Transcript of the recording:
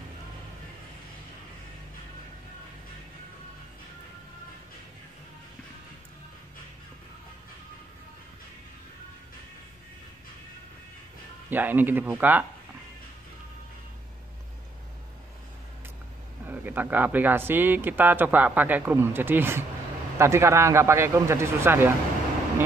Ya, ini kita buka. Kita ke aplikasi, kita coba pakai Chrome. Jadi tadi karena nggak pakai Chrome jadi susah ya. Ini.